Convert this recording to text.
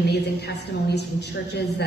Amazing testimonies from churches that